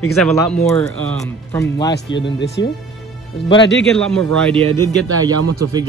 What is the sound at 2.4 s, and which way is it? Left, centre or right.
Speech, left.